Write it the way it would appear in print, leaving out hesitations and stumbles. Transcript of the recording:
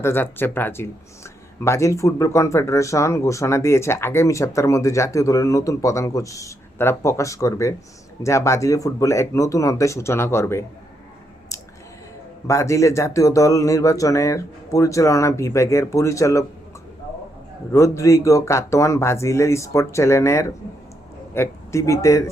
যাচ্ছে Brazil. Brazil football confederation ঘোষণা দিয়েছে, আগামী সপ্তাহের মধ্যে জাতীয় দলের নতুন প্রধান কোচ তারা প্রকাশ করবে, যা ব্রাজিলের ফুটবলে এক নতুন অধ্যায় সূচনা করবে। ব্রাজিলের জাতীয় দল নির্বাচনের পরিচালনা বিভাগের পরিচালক রদ্রিগো কাতোয়ান ব্রাজিলের স্পোর্ট চ্যানেলের এক টিভিতে।